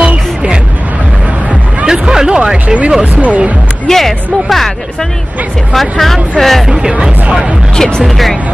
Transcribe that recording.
Yeah. There's quite a lot actually. We got a small. Yeah, small bag. It was only, what is it, £5 for I think it was chips and a drink.